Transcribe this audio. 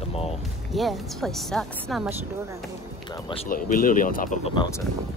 The mall. Yeah, this place sucks. Not much to do around here. Not much. Look, we're literally on top of a mountain.